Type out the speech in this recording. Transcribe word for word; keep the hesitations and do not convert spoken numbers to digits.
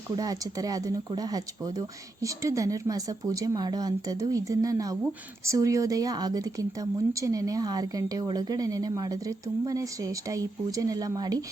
ಕೂಡ ಹಚ್ಚುತ್ತಾರೆ, ಅದನ್ನು ಕೂಡ ಹಚ್ಬೋದು. ಇಷ್ಟು ಧನುರ್ಮಾಸ ಪೂಜೆ ಮಾಡೋ ಅಂಥದ್ದು. ಇದನ್ನು ನಾವು ಸೂರ್ಯೋದಯ ಆಗೋದಕ್ಕಿಂತ ಮುಂಚೆನೇ ಆರು ಗಂಟೆ ಒಳಗಡೆನೇ ಮಾಡಿದ್ರೆ ತುಂಬಾ ಶ್ರೇಷ್ಠ. ಈ ಪೂಜೆನೆಲ್ಲ ಮಾಡಿ.